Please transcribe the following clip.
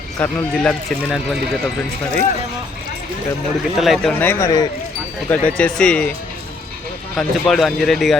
కర్నూలు జిల్లాకు చెందినటువంటి జత ఫ్రెండ్స్. మరి ఇక్కడ 3 గిత్తలు అయితే ఉన్నాయి. మరి ఒకటి వచ్చేసి కంచుపాడు అంజిరెడ్డి గారి.